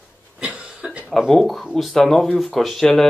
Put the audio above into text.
A Bóg ustanowił w Kościele